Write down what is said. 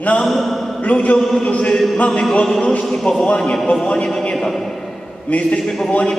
Nam, ludziom, którzy mamy godność i powołanie, powołanie do nieba. My jesteśmy powołani.